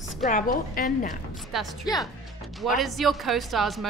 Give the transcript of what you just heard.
Scrabble and naps. That's true. Yeah. What is your co-star's